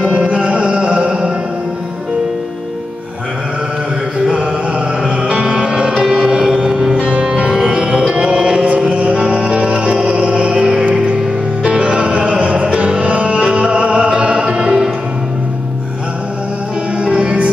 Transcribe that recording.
Now I found. Was blind, but now I